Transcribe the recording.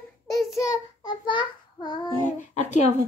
Deixa eu É, aqui, ó.